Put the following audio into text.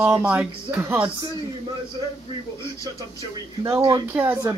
Oh my god. Same as everyone. Shut up, Joey. No one cares.